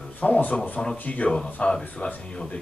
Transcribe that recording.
そもそもその企業のサービスが信用で